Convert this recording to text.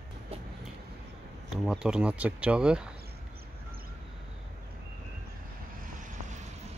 Мотордун отсек жагы.